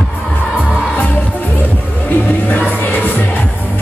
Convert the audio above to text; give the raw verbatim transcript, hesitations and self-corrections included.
Поехали!